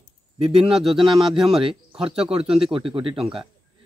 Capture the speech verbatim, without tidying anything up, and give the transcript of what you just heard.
ବିଭିନ୍ନ ଯୋଜନା ମାଧ୍ୟମରେ ଖର୍ଚ୍ଚ କରୁଛନ୍ତି କୋଟି କୋଟି ଟଙ୍କା।